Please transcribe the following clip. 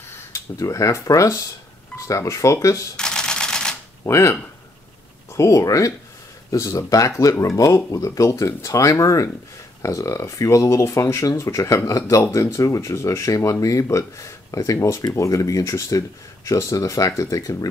We'll do a half press, establish focus. Wham! Cool, right? This is a backlit remote with a built-in timer and has a few other little functions, which I have not delved into, which is a shame on me, but I think most people are going to be interested just in the fact that they can